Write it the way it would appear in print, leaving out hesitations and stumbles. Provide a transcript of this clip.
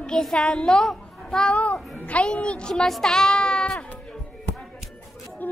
さんのパンを買いに来ました。